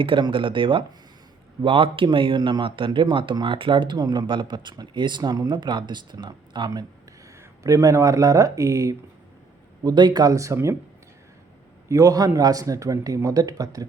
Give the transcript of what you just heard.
కనికరం గల దేవ, వాక్యమై ఉన్న మా తండ్రి, మాతో మాట్లాడుతూ మమ్మల్ని బలపరచమని యేసునామమున ప్రార్థిస్తున్నాం. ఆమెన్. ప్రియమైన వారలారా, ఈ ఉదయకాల సమయం యోహాన్ రాసినటువంటి మొదటి పత్రిక.